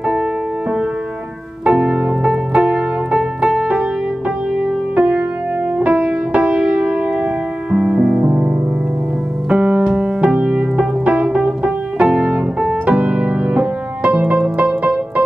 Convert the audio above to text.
(no speech)